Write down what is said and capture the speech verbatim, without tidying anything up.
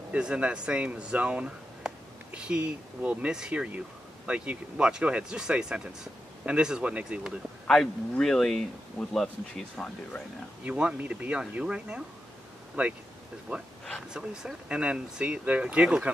Is in that same zone, he will mishear you. Like, you can watch, go ahead, just say a sentence. And this is what Nick Z will do. I really would love some cheese fondue right now. You want me to be on you right now? Like, is what? Is that what you said? And then, see, the giggle comes.